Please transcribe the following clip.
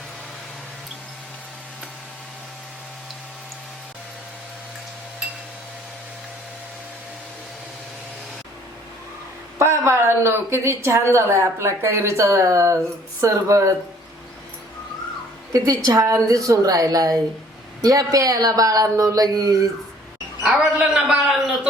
पहा बाळांनो, किती छान झालाय आपला कैरीचा सरबत, किती छान दिसून राहिलाय. या प्यायला बाळांनो लगेच. आवडलं ना बाळांनो?